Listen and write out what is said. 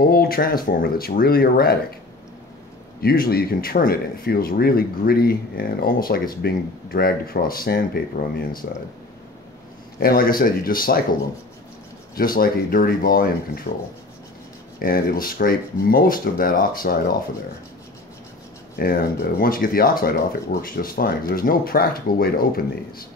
Old transformer that's really erratic, usually you can turn it and it feels really gritty and almost like it's being dragged across sandpaper on the inside. And like I said, you just cycle them, just like a dirty volume control. And it'll scrape most of that oxide off of there. And once you get the oxide off, it works just fine. There's no practical way to open these.